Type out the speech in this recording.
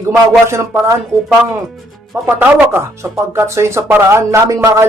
Gumagawa siya ng paraan upang mapatawa ka sapagkat sa paraan naming mga.